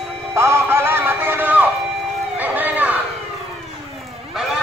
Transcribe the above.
Tolong PLN matikan dulu listriknya. PLN.